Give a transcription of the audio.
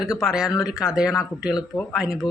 പറയാനുള്ളൊരു കഥയാണ് ആ കുട്ടികളിപ്പോൾ.